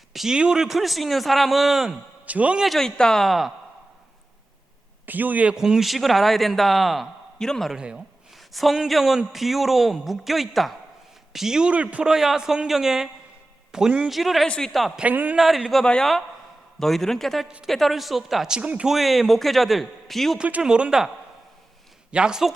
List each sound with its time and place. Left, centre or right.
0.1 s a man's voice: centre
2.2 s a man's voice: right
2.7 s speech: centre
5.0 s a man's voice: right
5.5 s speech: centre
7.7 s a man's voice: centre
14.4 s speech: centre
14.7 s speech: centre
14.9 s a man's voice: right
15.4 s speech: centre
15.8 s speech: centre
18.9 s speech: centre
20.4 s a man's voice: centre
22.1 s a man's voice: centre